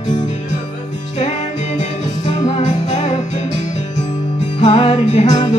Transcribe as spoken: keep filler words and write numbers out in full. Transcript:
Standing in the sunlight laughing, hiding behind the